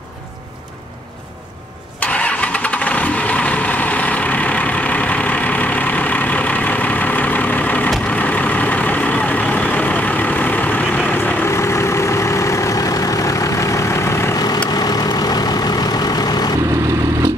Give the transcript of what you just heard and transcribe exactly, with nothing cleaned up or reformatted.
(no speech)